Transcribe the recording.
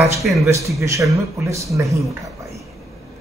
आज के इन्वेस्टिगेशन में पुलिस नहीं उठा पाई।